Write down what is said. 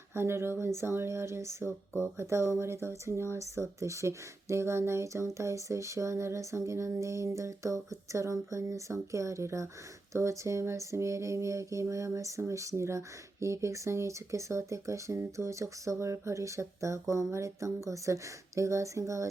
하늘의 권성을 헤아릴 수 없고 바다의 모래도 측량할 수 없듯이 내가 나의 종 다윗을 세워 나를 섬기는 레위인들도 그처럼 번성케 하리라. 또 주의 말씀이 예레미야에게 임하여 말씀하시니라. 이 백성이 주께서 택하신 두 족속을 버리셨다고 말했던 것을 내가 생각하지.